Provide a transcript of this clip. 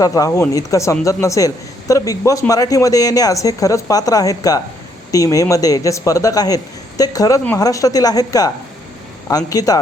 राहून इतकं समजत नसेल तर बिग बॉस मराठीमध्ये येण्यास हे खरंच पात्र आहेत का? टीम एमध्ये जे स्पर्धक आहेत ते खरंच महाराष्ट्रातील आहेत का? अंकिता.